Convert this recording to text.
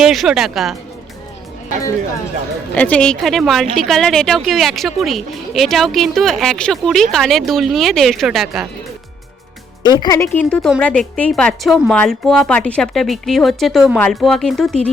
150 টাকা। আচ্ছা, এইখানে মাল্টি কালার, এটাও কি 120? এটাও কিন্তু 120, কানের দুল নিয়ে 150 টাকা। এখানে কিন্তু তোমরা দেখতেই পাচ্ছ মালপোয়া পাটিসাপটা বিক্রি হচ্ছে। তো মালপোয়া কিন্তু 30।